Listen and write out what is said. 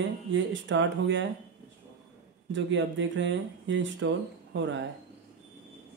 ये स्टार्ट हो गया है, जो कि आप देख रहे हैं ये इंस्टॉल हो रहा है।